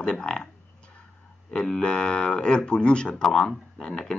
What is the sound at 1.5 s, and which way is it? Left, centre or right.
Speech, centre.